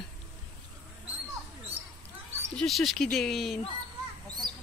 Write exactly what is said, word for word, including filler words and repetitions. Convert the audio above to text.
شوف شوف كي دايرين.